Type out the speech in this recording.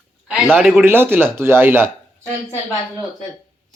काय? लाडी गुडी लाव तिला, तुझ्या आईला. चल चल, बाजूला हो, चल.